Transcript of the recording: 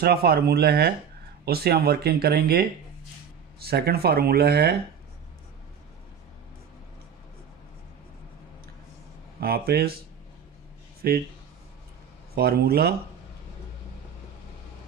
दूसरा फार्मूला है उससे हम वर्किंग करेंगे। सेकंड फार्मूला है हाफिज फिट फार्मूला।